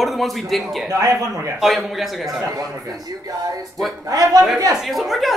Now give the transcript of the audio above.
What are the ones we didn't get? No, I have one more guess. Oh, you have one more guess? Okay, sorry. I have one more guess. You guys What? I have one more guess. You have one more guess.